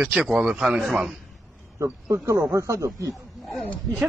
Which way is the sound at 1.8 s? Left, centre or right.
Right.